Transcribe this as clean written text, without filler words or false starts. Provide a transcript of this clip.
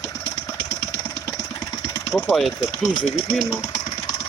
Копається дуже відмінно.